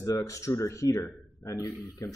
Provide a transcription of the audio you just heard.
The extruder heater, and you can